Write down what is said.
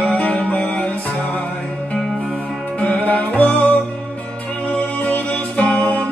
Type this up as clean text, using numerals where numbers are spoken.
By my side. When I walk through the storm.